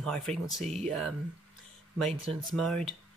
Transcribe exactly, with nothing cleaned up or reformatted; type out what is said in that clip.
High frequency um, maintenance mode.